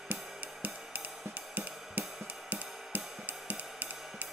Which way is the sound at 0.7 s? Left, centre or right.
Centre.